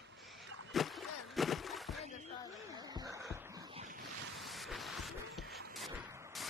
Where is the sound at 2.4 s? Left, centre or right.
Centre.